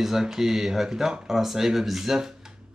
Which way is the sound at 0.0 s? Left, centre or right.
Centre.